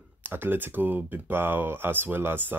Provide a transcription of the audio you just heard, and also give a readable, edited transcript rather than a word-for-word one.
Atletico Bilbao, as well as